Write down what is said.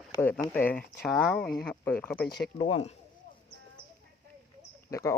เปิดตั้งแต่เช้าอย่างนี้ครับ เปิดเข้าไปเช็คด้วง แล้วก็